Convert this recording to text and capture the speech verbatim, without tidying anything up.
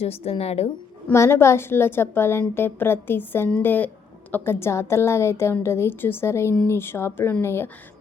చూస్తున్నాడు. మన భాషలో చెప్పాలంటే ప్రతి సండే ఒక జాతరలాగా అయితే ఉంటుంది. చూసారా ఎన్ని షాపులు ఉన్నాయో.